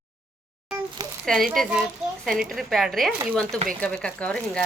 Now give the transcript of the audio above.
Sanitary pad ರೀ, ಇವಂತೂ ಬೇಕಾ ಬೇಕಾಕವ್ರಿ. ಹಿಂಗೆ.